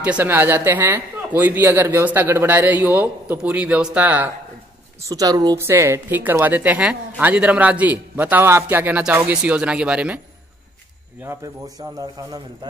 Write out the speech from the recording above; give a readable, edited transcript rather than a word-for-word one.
के समय आ जाते हैं। कोई भी अगर व्यवस्था गड़बड़ा रही हो तो पूरी व्यवस्था सुचारू रूप से ठीक करवा देते हैं। हाँ जी धर्मराज जी, बताओ आप क्या कहना चाहोगे इस योजना के बारे में? यहाँ पे बहुत शानदार खाना मिलता।